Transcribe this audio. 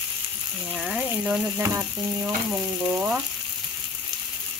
Ayan, ilunod na natin yung munggo.